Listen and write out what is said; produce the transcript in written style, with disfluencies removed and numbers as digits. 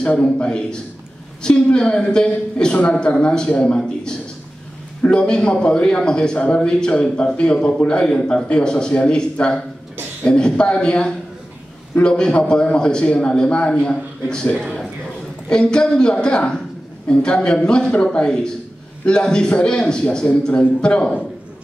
Un país. Simplemente es una alternancia de matices. Lo mismo podríamos haber dicho del Partido Popular y el Partido Socialista en España, lo mismo podemos decir en Alemania, etc. En cambio acá, en cambio en nuestro país, las diferencias entre el PRO